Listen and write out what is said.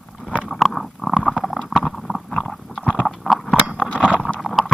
(no speech)